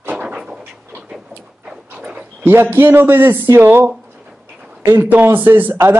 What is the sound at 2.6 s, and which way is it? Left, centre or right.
Speech, right.